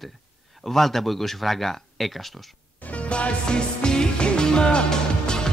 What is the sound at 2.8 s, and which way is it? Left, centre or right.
Music, left.